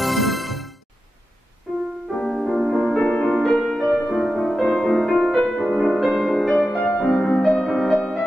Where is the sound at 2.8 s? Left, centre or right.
Centre.